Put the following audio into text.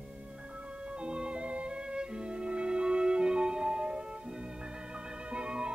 (no speech)